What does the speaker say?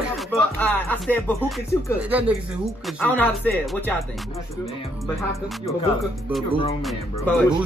But I said Bahuka Chuka. That nigga said hookah. I don't know how to say it. What y'all think? Bahaka? You a grown man, bro.